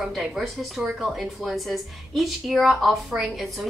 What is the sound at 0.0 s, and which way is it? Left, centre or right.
A woman's voice, centre.